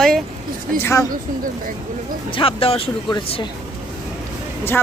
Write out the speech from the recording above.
ঝাঁপ সুন্দর ব্যাগগুলো ঝাঁপ দেওয়া শুরু করেছে। ঝাঁপ।